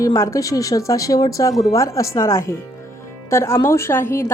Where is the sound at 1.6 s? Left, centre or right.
Left.